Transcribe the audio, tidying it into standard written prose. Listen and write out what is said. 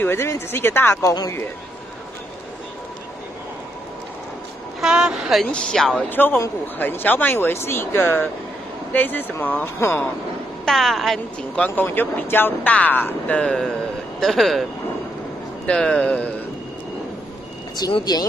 以为这边只是一个大公园，它很小，秋红谷很小，我本来以为是一个类似什么大安景观公园，就比较大的景点。